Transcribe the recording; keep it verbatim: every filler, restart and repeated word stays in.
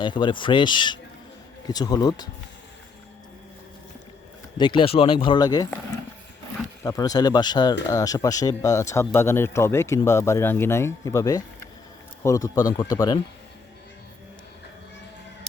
একেবারে ফ্রেশ কিছু হলুদ, দেখলে আসলে অনেক ভালো লাগে। আপনারা চাইলে বাসার আশেপাশে বা ছাদ বাগানের টবে কিংবা বাড়ির আঙ্গিনায় এভাবে হলুদ উৎপাদন করতে পারেন।